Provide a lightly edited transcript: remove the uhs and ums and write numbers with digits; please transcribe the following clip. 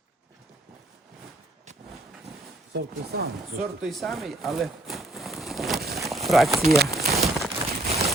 Сорт той самий. Сорт той самий, але фракція.